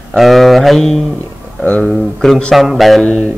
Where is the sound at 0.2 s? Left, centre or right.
Centre.